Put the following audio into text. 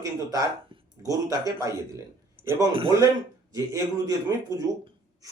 কিন্তু তার গরু তাকে পাইয়ে দিলেন এবং বললেন যে এগুলো দিয়ে তুমি পুজো।